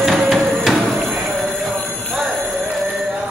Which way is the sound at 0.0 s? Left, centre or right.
Centre.